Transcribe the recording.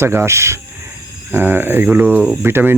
ঘাস, এগুলো ভিটামিন।